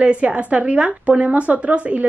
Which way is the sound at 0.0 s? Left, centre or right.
Right.